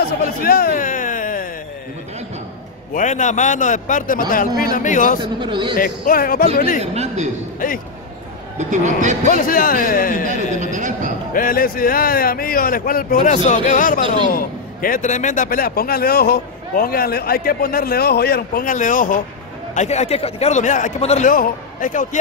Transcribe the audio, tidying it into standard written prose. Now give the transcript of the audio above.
¡Felicidades! Buena mano de parte de Matagalpina, amigos. Escoge Osvaldo Vení. Ahí. ¡Felicidades! ¡Felicidades, amigos! La Escuela del Progreso. ¡Qué bárbaro! ¡Qué tremenda pelea! Pónganle ojo, pónganle, hay que ponerle ojo, ¿oyeron? Pónganle ojo. Ricardo, mira, hay que ponerle ojo. Es.